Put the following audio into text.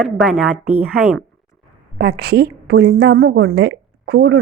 बनाती हैं. പക്ഷി പുൽനാമ്പുകൊണ്ട്.